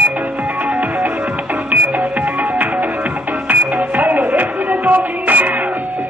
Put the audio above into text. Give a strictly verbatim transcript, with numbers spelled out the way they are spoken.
タイの電通電動機。